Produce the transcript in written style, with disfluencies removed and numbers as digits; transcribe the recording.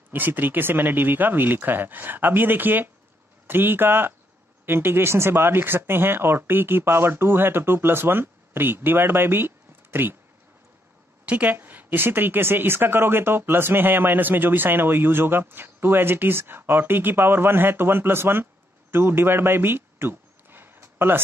इसी तरीके से मैंने dv का v लिखा है। अब ये देखिए 3 का इंटीग्रेशन से बाहर लिख सकते हैं और t की पावर 2 है तो 2 + 1 3 divide by b 3, ठीक है। इसी तरीके से इसका करोगे तो प्लस में है या माइनस में जो भी साइन है वो यूज होगा, 2 as it is, और t की पावर 1 है तो 1 + 1 2 divide by b 2 plus.